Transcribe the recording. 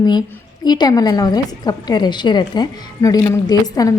ಈ ಟೈಮಲ್ಲೆಲ್ಲ ಹೋದರೆ ಸಿಕ್ಕಾಪಟ್ಟೆ ರಶ್ ಇರುತ್ತೆ. ನೋಡಿ, ನಮಗೆ ದೇವಸ್ಥಾನದ.